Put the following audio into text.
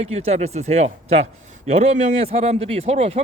길자를 쓰세요. 자, 여러 명의 사람들이 서로